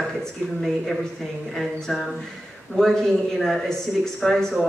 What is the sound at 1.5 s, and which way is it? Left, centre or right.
Speech, centre.